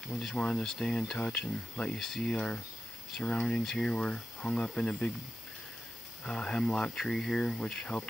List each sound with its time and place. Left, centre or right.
0.3 s speech: centre
6.2 s speech: centre